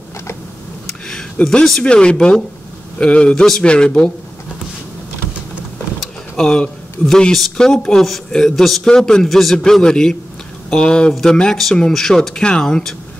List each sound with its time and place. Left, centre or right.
0.8 s speech: centre
6.3 s speech: centre